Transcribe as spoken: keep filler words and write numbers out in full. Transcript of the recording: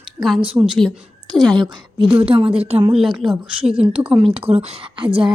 গান শুনছিল। তো যাই হোক, ভিডিওটা আমাদের কেমন লাগলো অবশ্যই কিন্তু কমেন্ট করো। আর যারা।